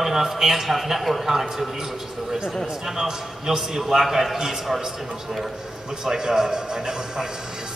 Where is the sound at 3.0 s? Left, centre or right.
Centre.